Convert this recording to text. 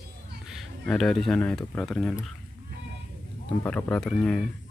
Ada di sana itu operatornya lur. Tempat operatornya ya.